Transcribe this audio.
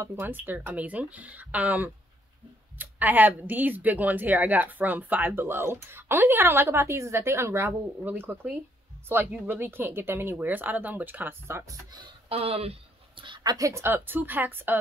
Ones. They're amazing. I have these big ones here I got from Five Below. Only thing I don't like about these is that they unravel really quickly. So like you really can't get that many wears out of them, which kind of sucks. I picked up 2 packs of